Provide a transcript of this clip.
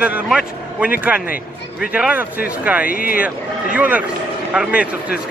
Этот матч уникальный. Ветеранов ЦСКА и юных армейцев ЦСКА.